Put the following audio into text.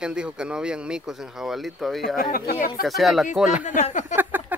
¿Quién dijo que no habían micos en Jabalí? Todavía hay, que sea la cola.